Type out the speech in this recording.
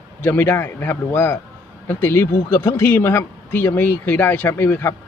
ยังไม่ได้นะครับ หรือว่านักเตะลิเวอร์พูลเกือบทั้งทีมนะครับ ที่ยังไม่เคยได้แชมป์เอฟเอคัพ